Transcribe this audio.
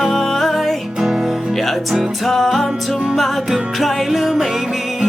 อยากจะถามเธอมากับใครหรือไม่มี